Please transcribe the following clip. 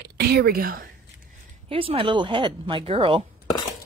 Here we go. Here's my little head, my girl.